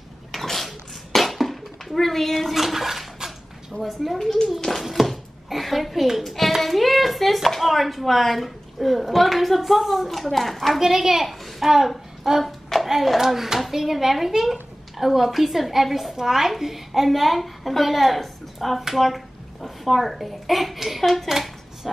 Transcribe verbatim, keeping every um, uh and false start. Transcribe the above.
Really easy. It was no me. They're pink. And then here's this orange one. Ugh. Well, there's a bubble on top of that. I'm gonna get um a, a, um, a thing of everything. Uh, well, a piece of every slime, and then I'm gonna uh, fart, fart it. Poke test.